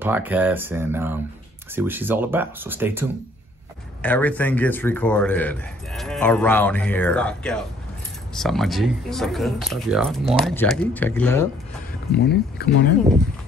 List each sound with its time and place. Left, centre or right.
0.0 s speech: centre
4.0 s speech: centre
12.1 s speech: left